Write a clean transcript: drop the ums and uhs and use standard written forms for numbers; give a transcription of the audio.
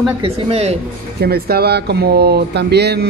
Una que sí me estaba como también.